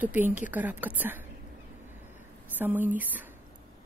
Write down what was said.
Ступеньки карабкаться. В самый низ.